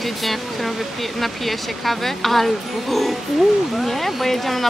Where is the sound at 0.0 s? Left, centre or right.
Centre.